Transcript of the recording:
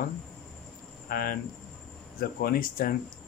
and the constant.